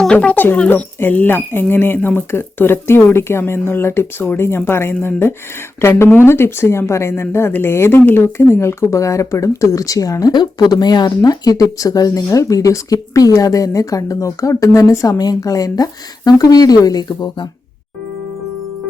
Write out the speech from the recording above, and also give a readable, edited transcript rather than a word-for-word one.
ചെള്ളും എല്ലാം എങ്ങനെ നമുക്ക് തുരത്തി ഓടിക്കാം എന്നുള്ള ടിപ്സ് കൂടി ഞാൻ പറയുന്നുണ്ട്. 2-3 ടിപ്സ് ഞാൻ പറയുന്നുണ്ട്. അതിലേതെങ്കിലുമൊക്കെ നിങ്ങൾക്ക് ഉപകാരപ്പെടും തീർച്ചയാണ്. പുതുമയാർന്ന ഈ ടിപ്സുകൾ നിങ്ങൾ വീഡിയോ സ്കിപ്പ് ചെയ്യാതെ തന്നെ കണ്ടു നോക്കുക. ഒട്ടും തന്നെ സമയം കളയണ്ട, നമുക്ക് വീഡിയോയിലേക്ക് പോകാം.